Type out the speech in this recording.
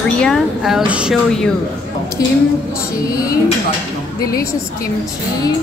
Korea, I'll show you kimchi, delicious kimchi.